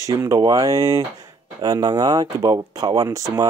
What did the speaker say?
Shim dawai na nga kiba phah wan sumar.